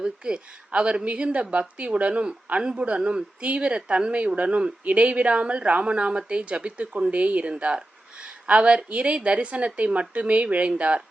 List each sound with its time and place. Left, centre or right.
0.0 s a woman's voice: right